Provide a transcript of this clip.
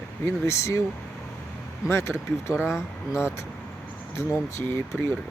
Він висів метр півтора над дном тієї прірви.